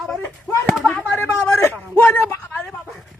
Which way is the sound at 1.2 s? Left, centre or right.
Left.